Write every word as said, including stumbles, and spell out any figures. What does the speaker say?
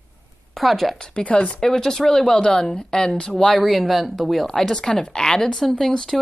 project because it was just really well done, and why reinvent the wheel? I just kind of added some things to